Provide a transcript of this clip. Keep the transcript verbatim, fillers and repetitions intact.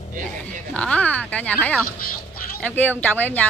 Đó, cả nhà thấy không? Em kêu ông chồng em nhờ.